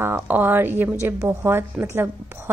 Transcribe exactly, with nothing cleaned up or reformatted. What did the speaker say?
और ये मुझे बहुत मतलब बहुत।